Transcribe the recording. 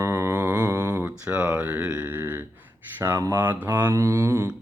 চায় শ্যামাধন।